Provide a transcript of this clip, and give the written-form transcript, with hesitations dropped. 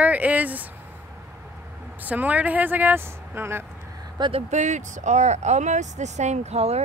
Is similar to his, I guess. I don't know. But the boots are almost the same color.